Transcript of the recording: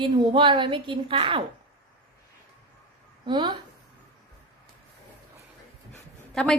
กินหูพ่อทำไมไม่กินข้าว เออ ทำไม